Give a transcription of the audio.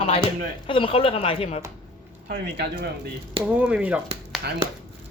ำลาย item ด้วย ถ้าสมมติเขาเลือกทำลาย item ครับ ถ้าไม่มีการ์ดยกเลิกโจมตี โอ้โหไม่มีหรอก หายหมด